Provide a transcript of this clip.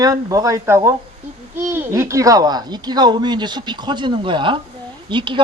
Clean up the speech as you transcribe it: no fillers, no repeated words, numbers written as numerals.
뭐가 있다고? 이끼. 이끼가 와. 이끼가 오면 이제 숲이 커지는 거야. 네. 이끼가.